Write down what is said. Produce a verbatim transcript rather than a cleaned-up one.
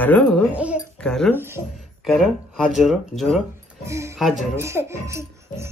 करो करो करो, हाथ जोड़ो जोड़ो, हाथ जोड़ो।